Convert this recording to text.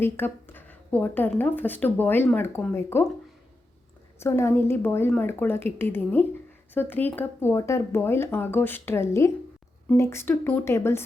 3 cup ವಾಟರ್ನ first boil ಮಾಡ್ಕೊಬೇಕು. So ನಾನಿಲ್ಲಿ boil ಮಾಡ್ಕೊಳ್ಳೋಕೆ ಇಟ್ಟಿದ್ದೀನಿ. So 3 cup water boil ಆಗೋಷ್ಟರಲ್ಲಿ next 2 table.